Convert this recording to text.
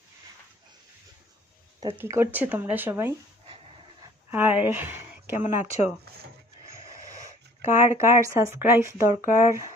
তো কি করছো তোমরা সবাই, আর কেমন আছো? কার কার সাবস্ক্রাইব দরকার?